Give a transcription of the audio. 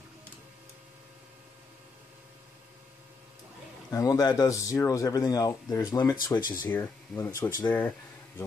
And what that does is zeroes everything out. There's limit switches here, limit switch there. There's a